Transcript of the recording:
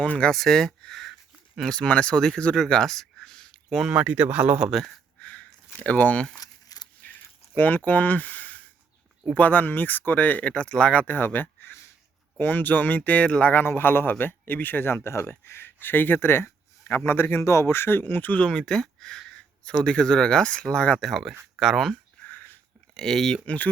কোন গাছে মানে সৌদি খেজুরের গাছ কোন মাটিতে ভালো হবে এবং কোন কোন উপাদান মিক্স করে এটা লাগাতে হবে, কোন জমিতে লাগানো ভালো হবে, এ বিষয়ে জানতে হবে। সেই ক্ষেত্রে আপনাদের কিন্তু অবশ্যই উঁচু জমিতে সৌদি খেজুরের গাছ লাগাতে হবে, কারণ এই উঁচু।